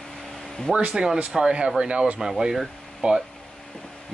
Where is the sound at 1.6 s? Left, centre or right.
Right.